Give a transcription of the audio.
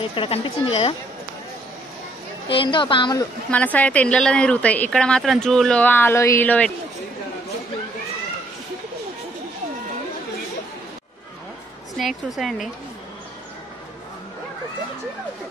ఇక్కడ కనిపించింది కదా, ఏందో పాములు. మన సైడ్ అయితే ఇండ్లలోనే తిరుగుతాయి, ఇక్కడ మాత్రం జూలో ఆలో ఈలో. స్నేక్ చూసేయండి.